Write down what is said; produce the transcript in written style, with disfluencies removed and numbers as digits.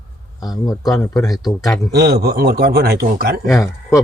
งวดก่อนเพิ่นให้ตรงกัน เออเพราะงวดก่อนเพิ่นให้ตรงกัน เออความ